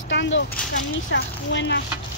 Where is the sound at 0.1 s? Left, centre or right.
Left.